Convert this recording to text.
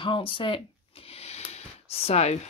Enhance it. So